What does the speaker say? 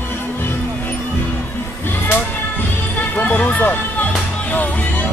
Húzzad. Zsombor, húzzad!